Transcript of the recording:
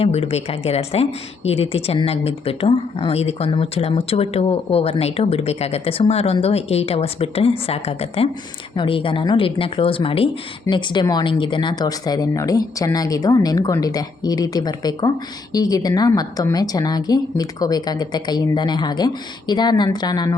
ಬಿಡಬೇಕಾಗಿರತ್ತೆ. ಈ ರೀತಿ ಚೆನ್ನಾಗಿ ಮಿದ್ಬಿಟ್ಟು ಇದಕ್ಕೊಂದು ಮುಚ್ಚಳ ಮುಚ್ಚಿಬಿಟ್ಟು ಓವರ್ ನೈಟು ಬಿಡಬೇಕಾಗತ್ತೆ. ಸುಮಾರು ಒಂದು 8 ಅವರ್ಸ್ ಬಿಟ್ಟರೆ ಸಾಕಾಗತ್ತೆ. ನೋಡಿ, ಈಗ ನಾನು ಲಿಡ್ನ ಕ್ಲೋಸ್ ಮಾಡಿ next day morning ಇದನ್ನು ತೋರಿಸ್ತಾ ಇದ್ದೀನಿ. ನೋಡಿ, ಚೆನ್ನಾಗಿದು ನೆನ್ಕೊಂಡಿದೆ. ಈ ರೀತಿ ಬರಬೇಕು. ಈಗ ಇದನ್ನು ಮತ್ತೊಮ್ಮೆ ಚೆನ್ನಾಗಿ ಮಿದ್ಕೋಬೇಕಾಗತ್ತೆ ಕೈಯಿಂದನೇ ಹಾಗೆ. ಇದಾದ ನಂತರ ನಾನು.